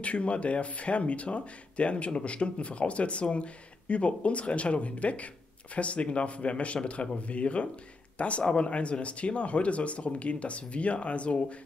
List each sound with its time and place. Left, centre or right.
0.0 s speech: left